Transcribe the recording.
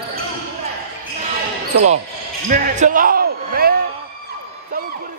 Chill out. Man. Chill out, man. Tell him put his